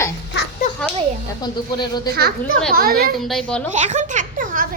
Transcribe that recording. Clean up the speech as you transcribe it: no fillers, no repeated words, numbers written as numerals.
থাকতে হবে। এখন দুপুরে রোদে কেউ ঘুরে বেড়ায় বন্ধুরা, তোমরাই বলো। এখন থাকতে হবে।